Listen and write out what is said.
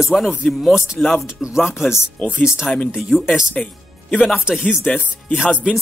One of the most loved rappers of his time in the USA. Even after his death, he has been